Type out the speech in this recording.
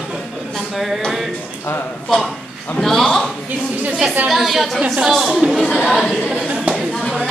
Number 4. No? You should sit down. You're too tall.